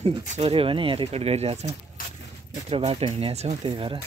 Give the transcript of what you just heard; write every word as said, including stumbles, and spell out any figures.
सोऱ्यो भने यहाँ रेकर्ड गरिरहेको छौँ, यत्रो बाटो हिँडेको छौँ, त्यही भएर।